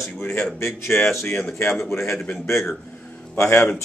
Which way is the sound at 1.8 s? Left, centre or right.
Left.